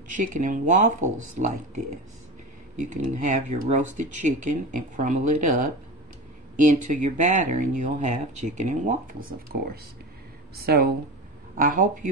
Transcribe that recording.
Chicken and waffles like this. You can have your roasted chicken and crumble it up into your batter and you'll have chicken and waffles, of course. So I hope you